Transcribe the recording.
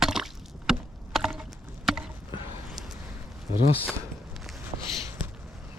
Раз.